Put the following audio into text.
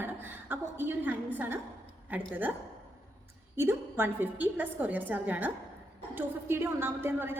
അപ്പോൾ ഈ ഒരു ഹാങ്ങിങ്സ് ആണ് അടുത്തത്. ഇതും 150 plus courier charge ആണ്. 250യുടെ ഒന്നാമത്തെ എന്ന് പറയുന്നത്.